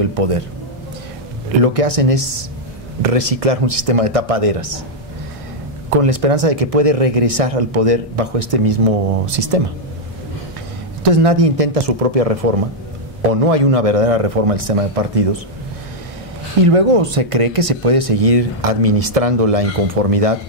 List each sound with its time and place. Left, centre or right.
1.6 s speech: right
5.9 s speech: right
11.1 s speech: right
13.5 s speech: right
16.6 s speech: right